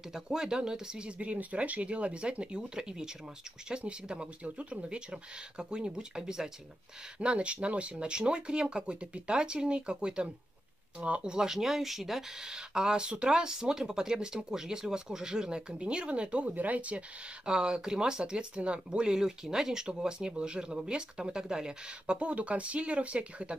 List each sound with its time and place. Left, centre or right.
0.1 s speech: centre; by 4.7 s right
4.8 s speech: right
7.2 s speech: right
11.0 s speech: right
11.2 s speech: centre
16.5 s speech: right
17.5 s speech: right